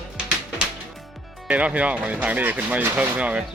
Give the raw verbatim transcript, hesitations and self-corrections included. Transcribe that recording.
เนาะพี่น้องมาทางนี้ขึ้นมาอยู่เทิงพี่น้องเลย